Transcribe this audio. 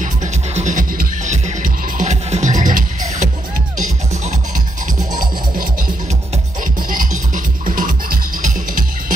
(no speech)